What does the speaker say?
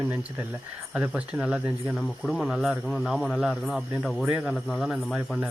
நினச்சதில்லை. அதை ஃபஸ்ட்டு நல்லா தெரிஞ்சுக்க. நம்ம குடும்பம் நல்லா இருக்கணும், நாம நல்லா இருக்கணும் அப்படின்ற ஒரே காரணத்தினால தான் நான் இந்த மாதிரி பண்ணேன்.